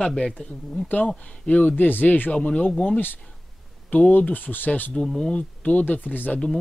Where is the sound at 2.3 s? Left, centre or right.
Left.